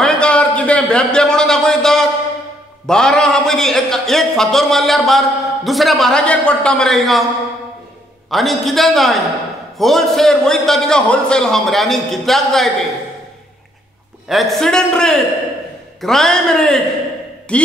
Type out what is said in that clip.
गोंयकार कितें बेबदे म्हणून दाखयतात. बारां आहा पळय ती एक फातोर मारल्यार बार दुसऱ्या बाराचेर पडटा मरे हिंगा. आनी कितें जाय, होलसेल वयता थिंगा होलसेल आहा मरे, आनी कित्याक जाय ते? Accident rate, crime rate.